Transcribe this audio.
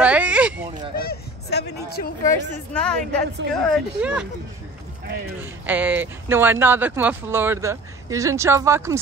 Right? 72 versus 9, that's good. Yeah. É, não há nada como a Flórida. E a gente já vai começar.